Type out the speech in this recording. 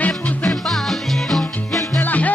Me puse pálido y entre la